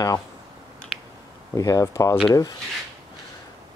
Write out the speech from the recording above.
Now we have positive.